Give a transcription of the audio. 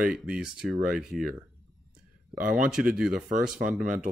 These two right here. I want you to do the first fundamental